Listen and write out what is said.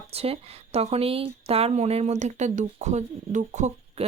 ভাবছে, তখনই তার মনের মধ্যে একটা দুঃখ দুঃখ।